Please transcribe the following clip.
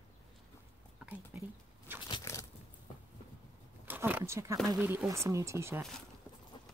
Okay, ready? Oh, and check out my really awesome new t-shirt.